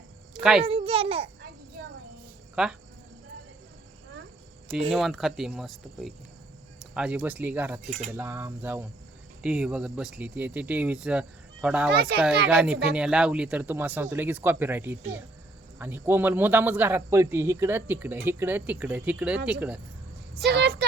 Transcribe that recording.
काय का ती निवांत खाते मस्त पैकी. आजी बसली घरात तिकडे लांब जाऊन TV बघत बसली. ते TVचा थोडा आवाज काय गाणी फिण्या लावली तर तुम्हाला सांगतो लगेच कॉपीराईट येते. आणि कोमल मुदामच घरात पळती इकडं तिकडं इकडं तिकडं तिकडं तिकडं. सगळंच.